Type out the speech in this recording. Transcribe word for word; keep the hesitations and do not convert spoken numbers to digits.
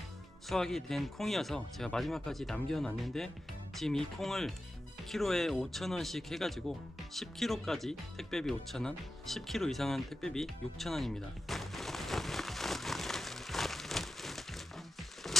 수확이 된 콩이어서 제가 마지막까지 남겨놨는데, 지금 이 콩을 킬로에 오천 원씩 해가지고 십 킬로그램까지 택배비 오천 원, 십 킬로그램 이상은 택배비 육천 원입니다.